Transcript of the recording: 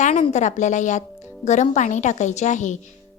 त्यानंतर आपल्याला यात गरम पाणी टाकायचे आहे.